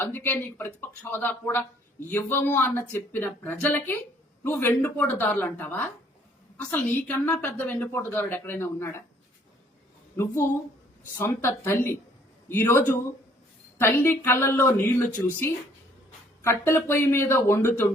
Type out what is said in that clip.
అందుకే నీకు ప్రతిపక్ష హోదా కూడా ఇవ్వము అన్న చెప్పిన ప్రజలకి నువ్వు వెన్నుపోటుదారులు అంటావా? అసలు నీకన్నా పెద్ద వెన్నుపోటుదారుడు ఎక్కడైనా ఉన్నాడా? నువ్వు సొంత తల్లి, ఈరోజు తల్లి కళ్ళల్లో నీళ్లు చూసి కట్టెల పొయ్యి మీద వండుతుంటే.